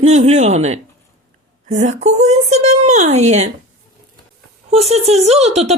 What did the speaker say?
Не гляне. За кого він себе має? Усе це золото та